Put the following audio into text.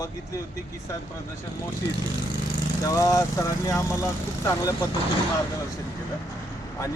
बघितली होती किसान प्रदर्शन मोशी येथे, तेव्हा सरांनी आम्हाला खूप चांगल्या पद्धतीने मार्गदर्शन केलं आणि.